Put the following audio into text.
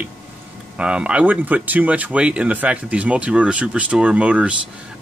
I wouldn't put too much weight in the fact that these Multirotor Superstore motors